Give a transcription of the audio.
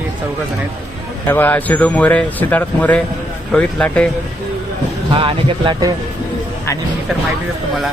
चौघ जण आहेत. हे बघा, सिद्धू मोरे, सिद्धार्थ मोरे, रोहित लाटे, हा अनिकेत लाटे आणि मी तर माहितीच तुम्हाला.